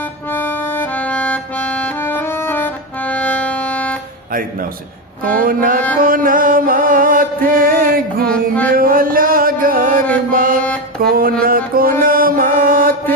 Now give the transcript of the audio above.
આ રીતના આવશે. કોના કોના માથે ઘૂમ્યો અલ્યા ગરબા, કોના કોના માથે.